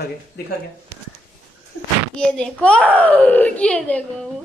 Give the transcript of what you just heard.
दिखा क्या? ये देखो, ये देखो।